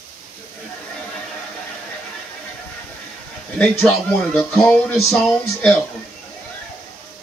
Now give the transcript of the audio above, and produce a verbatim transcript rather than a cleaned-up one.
And they dropped one of the coldest songs ever.